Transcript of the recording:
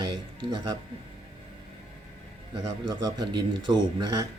นะครับ แล้วก็แผ่นดินสูบนะฮะ